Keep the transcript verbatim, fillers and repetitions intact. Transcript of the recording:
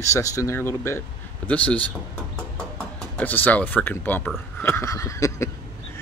Recessed in there a little bit, but this is, that's a solid frickin' bumper.